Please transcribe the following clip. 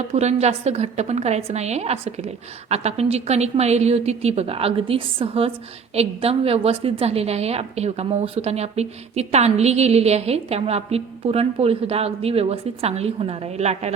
पुरण जास्त घट्ट पण करायचं नाही आहे असं केलेलं. आता आपण जी कणिक मळलेली होती ती बघा अगदी सहज एकदम व्यवस्थित झालेली आहे. हे बघा मऊसूत आणि आपली ती ताणली गेलेली आहे, त्यामुळे आपली पुरणपोळीसुद्धा अगदी व्यवस्थित चांगली होणार आहे लाटायला.